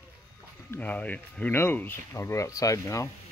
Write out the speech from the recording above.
Who knows? I'll go outside now.